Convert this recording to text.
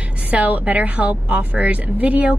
So BetterHelp offers video